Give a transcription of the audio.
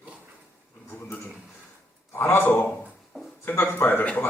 이런 부분도 좀 나눠서 생각해 봐야 될 것 같아요.